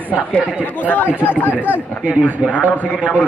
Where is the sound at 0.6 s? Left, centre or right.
Left.